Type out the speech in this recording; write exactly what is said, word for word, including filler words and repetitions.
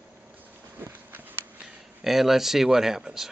And let's see what happens.